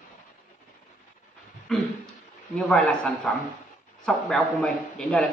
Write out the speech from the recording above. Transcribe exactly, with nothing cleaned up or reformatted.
Như vậy là sản phẩm sóc béo của mình đến đây là.